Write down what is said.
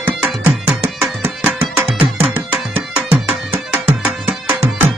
(no speech)